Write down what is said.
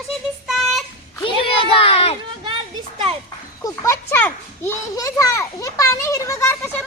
कसे दिसतायत? हिरवेगार. हिरवेगार दिसतायत. खूपच छान. हे पाने हिरवेगार कशा?